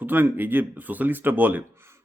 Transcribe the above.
সুতরাং এই যে সোশ্যালিস্টরা বলে